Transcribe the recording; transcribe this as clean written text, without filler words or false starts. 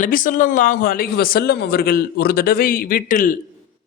நபி ஸல்லல்லாஹு அலைஹி வஸல்லம் அவர்கள் ஒரு தடவை வீட்டில்